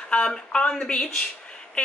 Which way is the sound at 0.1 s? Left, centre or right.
Centre.